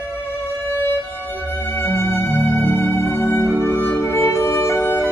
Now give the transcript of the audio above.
(no speech)